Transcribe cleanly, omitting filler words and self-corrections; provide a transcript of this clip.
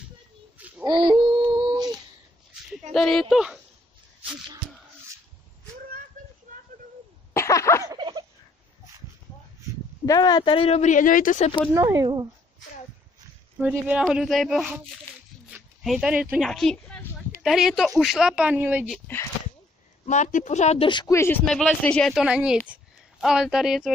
Tady je to. Dáme, tady dobrý, a dívejte se pod nohy, jo. No kdyby náhodou tady bylo. Hej, tady je to nějaký. Tady je to ušlapaný, lidi. Marty pořád držkuje, že jsme v lese, že je to na nic. Ale tady je to.